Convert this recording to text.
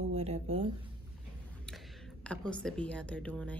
Whatever. I'm supposed to be out there doing a